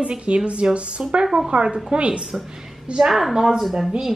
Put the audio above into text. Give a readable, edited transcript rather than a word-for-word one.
quilos e eu super concordo com isso. Já a Noz e o Davi,